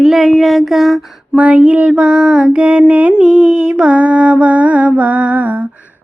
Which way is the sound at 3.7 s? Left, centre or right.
Right.